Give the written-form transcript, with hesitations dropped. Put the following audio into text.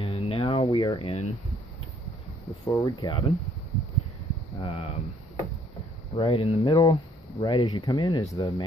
And now we are in the forward cabin. Right in the middle, right as you come in, is the